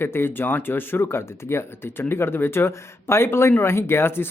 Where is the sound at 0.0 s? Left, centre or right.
Left.